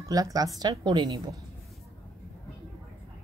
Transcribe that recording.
Cluster করে নিব।